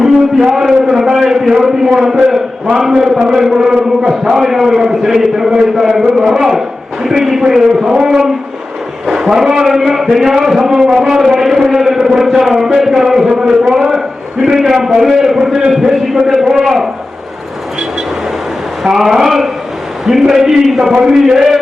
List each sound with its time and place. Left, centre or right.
0.0 s a man's voice: centre
18.8 s a man's voice: centre